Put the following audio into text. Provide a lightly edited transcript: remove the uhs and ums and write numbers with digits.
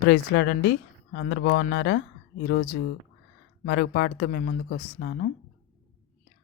Praise లాడండి. అందరు బాగున్నారా? ఈరోజు మరొక పాటతో మేము ముందుకు వస్తున్నాను.